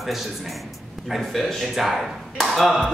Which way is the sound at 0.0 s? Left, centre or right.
Centre.